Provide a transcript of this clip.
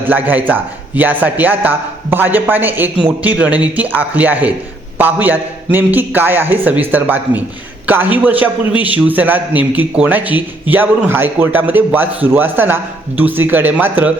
बदला घ्यायचा? यासाठी आता भाजपाने एक मोठी रणनीती आखली आहे. पाहुयात नेमकी काय आहे सविस्तर बातमी. काही वर्षापूर्वी शिवसेना नेमकी कोणाची यावरून हायकोर्टामध्ये वाद सुरू असताना दुसरीकडे मात्र.